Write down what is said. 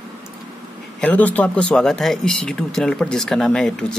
Hello दोस्तों, आपका स्वागत है इस YouTube channel पर जिसका नाम है A to Z।